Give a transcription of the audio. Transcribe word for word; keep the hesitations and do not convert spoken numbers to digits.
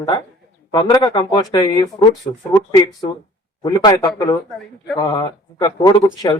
తొందరగా కంపోస్ట్ అయ్యి fruits, fruit peels, ఉల్లిపాయ తొక్కలు, ఆ, ఇంకా కోడిగుడ్డు షెల్స్.